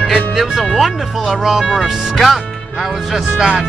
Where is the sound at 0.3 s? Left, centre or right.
Centre.